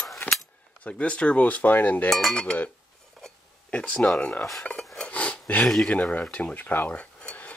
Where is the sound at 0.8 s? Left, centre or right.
Left.